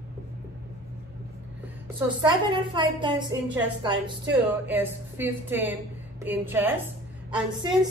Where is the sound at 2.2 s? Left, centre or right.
Centre.